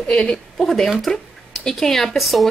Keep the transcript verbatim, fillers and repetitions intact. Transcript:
Ele por dentro e quem é a pessoa.